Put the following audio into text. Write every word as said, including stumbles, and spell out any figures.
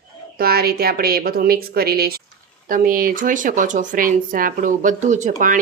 તો આ રીતે આપણે બધું મિક્સ કરી લઈશું. તમે જોઈ શકો છો ફ્રેન્ડ્સ, આપણું બધું જ પાણી.